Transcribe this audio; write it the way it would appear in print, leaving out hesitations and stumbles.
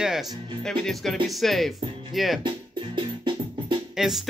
Yes, everything's gonna be safe. Yeah. And stay.